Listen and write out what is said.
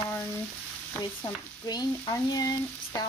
With some green onion,